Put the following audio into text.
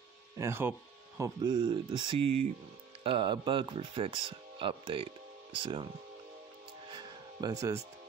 And hope to see a bug fix update soon. But it says,